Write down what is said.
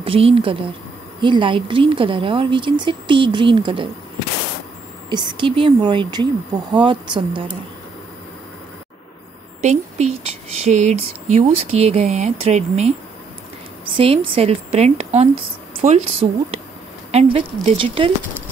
Green colour, ये light green colour है और we can say tea green colour. इसकी भी एम्ब्रॉयडरी बहुत सुंदर है। Pink peach shades use किए गए हैं थ्रेड में। Same self print on full suit and with digital.